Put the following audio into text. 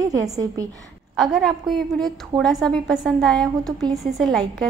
Recipe. अगर आपको ये वीडियो थोड़ा सा भी पसंद आया हो तो प्लीज़ इसे लाइक कर।